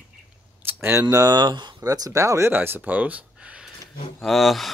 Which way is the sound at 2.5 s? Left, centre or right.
Right.